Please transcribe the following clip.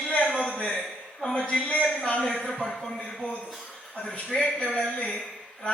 ಜಿಲ್ಲೆ ಅನ್ನೋದು ಬೇರೆ. ನಮ್ಮ ಜಿಲ್ಲೆಯಲ್ಲಿ ನಾನು ಹೆಸರು ಪಡ್ಕೊಂಡಿರ್ಬೋದು, ಅದು ಸ್ಟೇಟ್ ಲೆವೆಲಲ್ಲಿ.